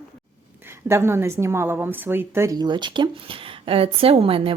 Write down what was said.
Давно не знімала вам свої тарілочки. Це у мене